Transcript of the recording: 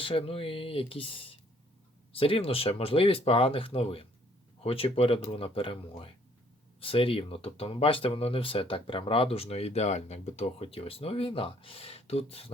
Ну і якісь. Все рівно ще можливість поганих новин. Хоч і поряд руна перемоги. Все рівно. Тобто, ну бачите, воно не все так прям радужно і ідеально, як би того хотілося. Ну, війна. Тут.